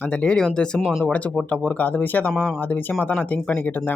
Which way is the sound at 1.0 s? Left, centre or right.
Left.